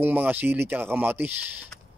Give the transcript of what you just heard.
Mga sili tsaka kamatis.